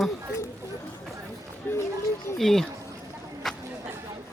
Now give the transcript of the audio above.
I.